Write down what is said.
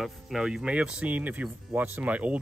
Now you may have seen, if you've watched some of my old